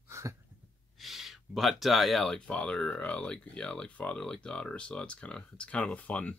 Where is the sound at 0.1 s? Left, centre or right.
Right.